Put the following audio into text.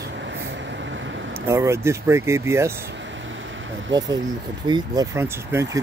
Our disc brake ABS, both of them complete. Left front suspension.